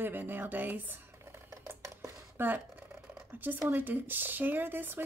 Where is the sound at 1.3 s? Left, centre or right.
Right.